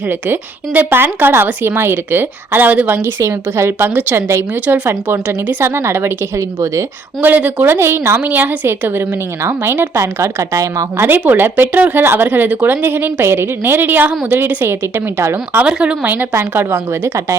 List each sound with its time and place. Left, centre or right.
0.1 s a woman's voice: right
4.6 s a woman's voice: right
7.2 s a woman's voice: right
7.8 s a woman's voice: right
10.0 s a woman's voice: right
10.9 s a woman's voice: right
15.6 s speech: centre
16.3 s a woman's voice: right